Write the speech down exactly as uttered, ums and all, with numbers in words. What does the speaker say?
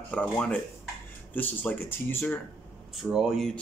But I want it, this is like a teaser for all you.